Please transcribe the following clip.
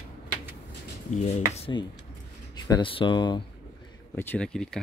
E é isso aí. Espera só. Vai tirar aquele carro.